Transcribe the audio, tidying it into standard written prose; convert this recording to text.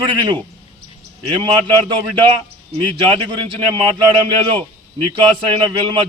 నువ్వు ఏం మాట్లాడతావు బిడ్డ? నీ జాతి గురించి నేను మాట్లాడడం లేదు. నికాసైన వెల్మ.